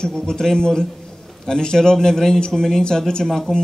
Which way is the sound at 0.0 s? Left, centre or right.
Centre.